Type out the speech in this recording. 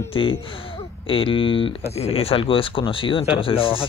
Él es algo desconocido, entonces.